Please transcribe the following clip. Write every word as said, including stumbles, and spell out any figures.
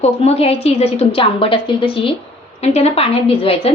कोकमं घ्यायची जशी तुमची आंबट असतील तशी, आणि त्यांना पाण्यात भिजवायचं.